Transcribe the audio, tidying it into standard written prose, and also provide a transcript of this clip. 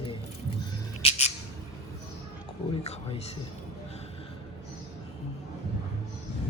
কই খাওয়াইছে?